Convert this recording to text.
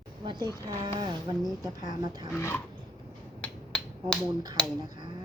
สวัสดีค่ะ วันนี้จะพามาทำ ฮอร์โมนไข่นะคะ